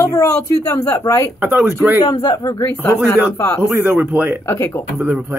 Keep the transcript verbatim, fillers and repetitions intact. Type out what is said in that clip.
Overall, two thumbs up, right? I thought it was great. Two thumbs up for Grease last night Hopefully they'll on Fox. Hopefully they'll replay it. Okay, cool. Hopefully they'll replay it.